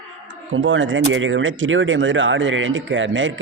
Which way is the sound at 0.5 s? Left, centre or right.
Right.